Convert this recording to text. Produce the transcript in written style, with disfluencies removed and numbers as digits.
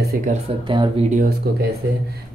कैसे कर सकते हैं और वीडियोस को कैसे।